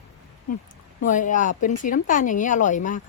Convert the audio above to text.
หน่วยเป็นสีน้ำตาลอย่างนี้อร่อยมากค่ะ